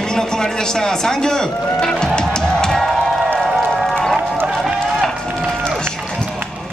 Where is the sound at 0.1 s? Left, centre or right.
Centre.